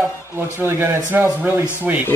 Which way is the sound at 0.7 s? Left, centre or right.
Right.